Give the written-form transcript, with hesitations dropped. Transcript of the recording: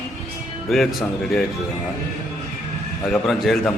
Duet song ready ஆகிட்டு இருக்காங்க. அதுக்கப்புறம் ஜெயலலிதா.